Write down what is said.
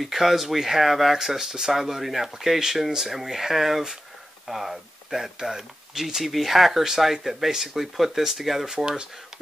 Because we have access to sideloading applications and we have that GTVHacker site that basically put this together for us,